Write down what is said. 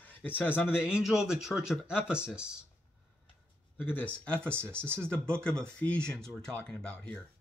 It says, unto the angel of the church of Ephesus. Look at this, Ephesus. This is the book of Ephesians we're talking about here.